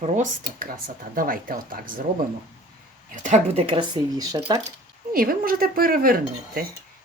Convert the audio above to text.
Просто красота. Давайте отак зробимо. І отак буде красивіше, так? Ні, ви можете перевернути.